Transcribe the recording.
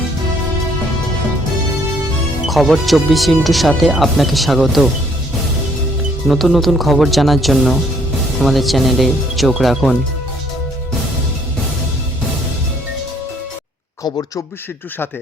খবর 24 ইন্টুর সাথে আপনাকে স্বাগত। নতুন নতুন খবর জানার জন্য আমাদের চ্যানেলে চোখ রাখুন। খবর 24 ইন্টুর সাথে।